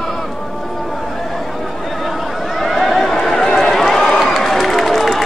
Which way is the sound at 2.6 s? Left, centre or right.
Centre.